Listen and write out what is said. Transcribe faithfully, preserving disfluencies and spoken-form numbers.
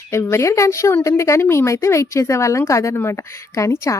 Every year dance show ఉంటుంది కానీ మేమైతే వెయిట్ చేసే వాళ్ళం కాదనమాట. కానీ చాలా.